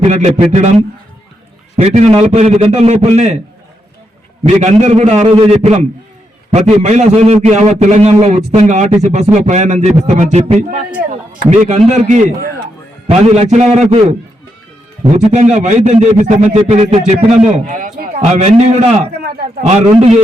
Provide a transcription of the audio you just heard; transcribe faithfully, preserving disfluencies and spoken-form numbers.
చెప్పినట్లే పెట్టడం, పెట్టిన నలభై ఎనిమిది గంటల లోపలనే మీకు అందరు కూడా ఆ రోజే చెప్పినాం, ప్రతి మహిళా సోదరికి యావత్ తెలంగాణలో ఉచితంగా ఆర్టీసీ బస్సులో ప్రయాణం చేపిస్తామని చెప్పి, మీకు అందరికీ పది లక్షల వరకు ఉచితంగా వైద్యం చేపిస్తామని చెప్పి ఏదైతే చెప్పినామో అవన్నీ కూడా ఆ రెండు.